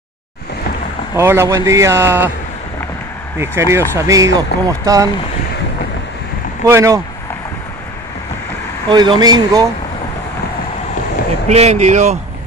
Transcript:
Hola, buen día, mis queridos amigos, ¿cómo están? Bueno, hoy domingo, espléndido.